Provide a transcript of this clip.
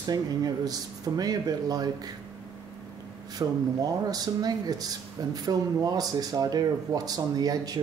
Thinking it was, for me, a bit like film noir or something. And film noir's this idea of what's on the edge.